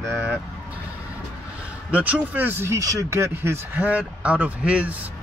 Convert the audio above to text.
That. The truth is, he should get his head out of his